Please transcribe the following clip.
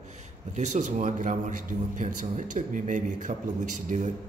But this was one that I wanted to do in pencil. It took me maybe a couple of weeks to do it.